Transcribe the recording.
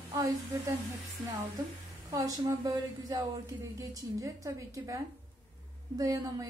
A101'den hepsini aldım. Karşıma böyle güzel orkide geçince tabii ki ben dayanamayıp.